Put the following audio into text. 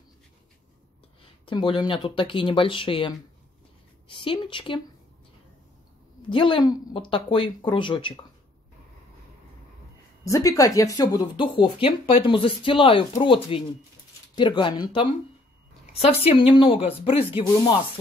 Тем более у меня тут такие небольшие семечки. Делаем вот такой кружочек. Запекать я все буду в духовке, поэтому застилаю противень пергаментом. Совсем немного сбрызгиваю масло.